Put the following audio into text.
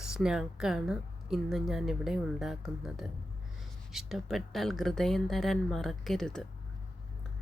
സ്നാക്കാണ് ഇന്ന് ഞാനിവിടെ ഉണ്ടാക്കുന്നത്. ഇഷ്ടപ്പെട്ടാൽ ഹൃദയം തരാൻ മറക്കരുത്.